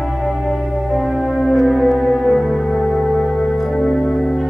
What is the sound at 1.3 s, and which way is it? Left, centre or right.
Music, left.